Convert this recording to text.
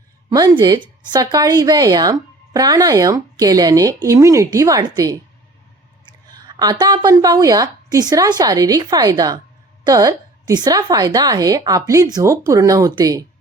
म्हणजेच सकाळी व्यायाम, प्राणायाम केल्याने इम्युनिटी वाढते. आता आपण पाहूया तिसरा शारीरिक फायदा. तर तिसरा फायदा आहे, आपली झोप पूर्ण होते.